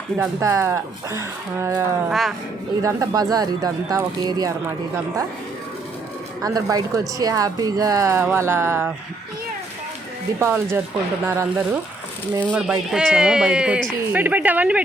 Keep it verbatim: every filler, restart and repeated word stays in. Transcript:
ఇదంతా ఆ, ఇదంతా బజార్, ఇదంతా ఒక ఏరియా అనమాట. ఇదంతా అందరు బయటకు వచ్చి హ్యాపీగా వాళ్ళ దీపావళి జరుపుకుంటున్నారు అందరూ. మేము కూడా బయటకు వచ్చాము. బయటకు వచ్చి పెట్టు పెట్టు, అవన్నీ పెట్టు.